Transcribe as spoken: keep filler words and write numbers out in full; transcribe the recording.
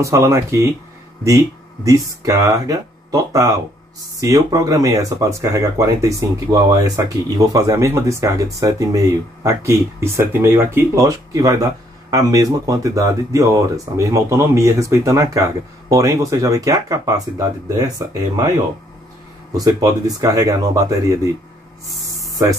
Falando aqui de descarga total. Se eu programei essa para descarregar quarenta e cinco igual a essa aqui e vou fazer a mesma descarga de sete e meio aqui e sete e meio aqui, lógico que vai dar a mesma quantidade de horas, a mesma autonomia respeitando a carga. Porém, você já vê que a capacidade dessa é maior. Você pode descarregar numa bateria de